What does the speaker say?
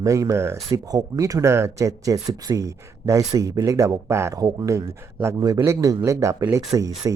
ไม่มา 16 มิถุนา7 7 14 ได้ 4 เป็นเลขดับ6 8 6 1 หลักหน่วยเป็นเลข 1 เลขดับเป็นเลข 4 4